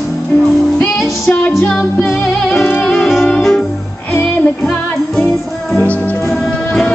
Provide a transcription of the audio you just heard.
Fish are jumping and the cotton is high.